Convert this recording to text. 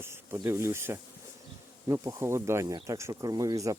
Подивлюся. Ну, похолодання. Так що кормові запаси.